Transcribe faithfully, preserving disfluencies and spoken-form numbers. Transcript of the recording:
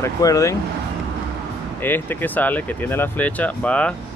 Recuerden, este que sale, que tiene la flecha, va.